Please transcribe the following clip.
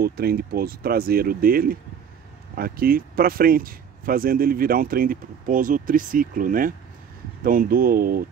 O trem de pouso traseiro dele aqui para frente, fazendo ele virar um trem de pouso triciclo, né? Então do